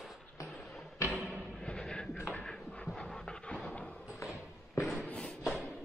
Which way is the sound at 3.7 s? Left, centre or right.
Centre.